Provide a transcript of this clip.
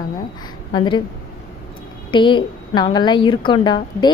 வந்துட்டு டே நாங்கள்லாம் இருக்கோண்டா. டே.